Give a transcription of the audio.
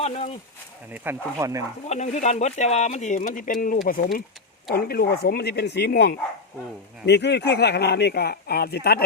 หนึ่ง อันนี้พันธุ์ชุมพรหนึ่ง ชุมพรหนึ่งคือการเบิดแต่ว่ามันที่เป็นลูกผสมตัวนี้เป็นลูกผสมมันที่เป็นสีม่วง โอ้งาม นี่คือขนาดนี้ก็อาจจะตัด